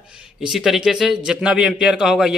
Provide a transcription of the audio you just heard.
इसी तरीके से जितना भी एम्पियर का होगा ये।